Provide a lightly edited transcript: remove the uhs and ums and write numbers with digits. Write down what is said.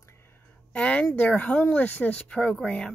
And their homelessness program.